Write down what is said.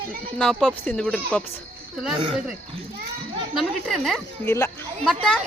ನಾವು puffs ತಿಂದ್ಬಿಡ್ರಿ, puffs. ಚಲೋ ಬಿಡ್ರಿ. ನಮಗಿಟ್ರೇನ? ಇಲ್ಲ. ಮತ್ತೆ.